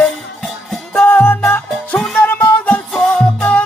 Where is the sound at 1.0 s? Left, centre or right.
Left.